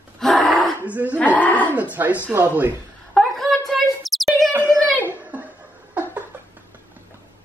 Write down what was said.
Isn't it taste lovely? I can't taste anything!